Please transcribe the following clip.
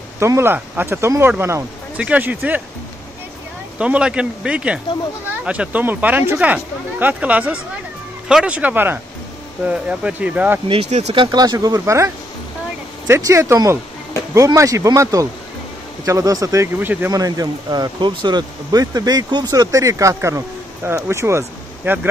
توٚمُلا؟ اَتھ چھا توٚملہٕ اوٹ بَناوُن؟ ژےٚ کیٛاہ چھُے ژےٚ؟ توٚمُلا کِنہٕ بیٚیہِ کینٛہہ؟ توٚمُل۔ اچھا، توٚمُل۔ پَران چھُکھا؟ کَتھ کلاسَس؟ تھٲڈَس چھُکھا پَران؟ تہٕ یَپٲرۍ چھِ یہِ بیٛاکھ نِچ تہِ۔ ژٕ کَتھ کلاسَس چھُکھ گوٚبُر پَران؟ ژےٚ تہِ چھُے توٚمُل؟ گوٚب ما چھی، بہٕ ما تُلہٕ؟ تہٕ چلو دوستو، تُہۍ ہیٚکِو وٕچھِتھ یِمَن ہٕنٛدۍ یِم خوٗبصوٗرت بٕتھۍ تہٕ بیٚیہِ خوٗبصوٗرت طریٖقہٕ کَتھ کَرنُک۔ وٕچھِو حظ، یَتھ۔